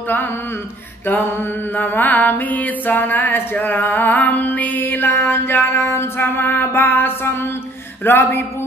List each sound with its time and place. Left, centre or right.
1.8 s music: left
8.0 s speech: left